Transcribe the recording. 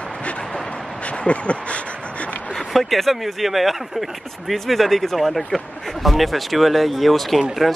भाई कैसा म्यूजियम है यार, 20वीं सदी के सामान रखे हो। हमने फेस्टिवल है ये, उसकी एंट्रेंस।